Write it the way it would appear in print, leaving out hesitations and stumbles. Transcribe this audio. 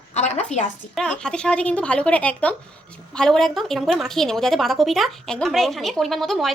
আবার আমরা ফিরে আসছি। হাতের সাহায্যে কিন্তু ভালো করে একদম এরকম করে মাখিয়ে নেবো, যাতে বাঁধাকপিটা একদম। আমরা এখানে পরিমাণ মতো ময়দা।